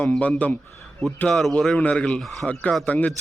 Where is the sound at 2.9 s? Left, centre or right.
Left.